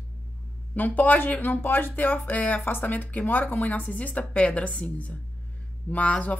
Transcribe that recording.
Não pode ter afastamento porque mora com a mãe narcisista, pedra cinza. Mas o